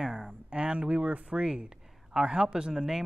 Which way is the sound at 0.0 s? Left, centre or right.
Centre.